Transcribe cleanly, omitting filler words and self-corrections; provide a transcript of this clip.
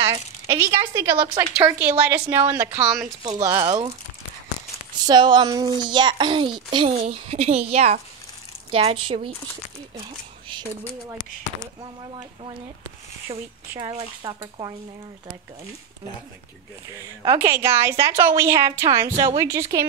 If you guys think it looks like turkey, let us know in the comments below. So, yeah, yeah. Dad, should we like show it when we're like doing it? Should I like stop recording there? Is that good? I think you're good there now. Okay, guys, that's all we have time. So we just came.